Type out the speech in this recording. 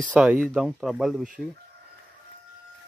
Isso aí dá um trabalho da bexiga.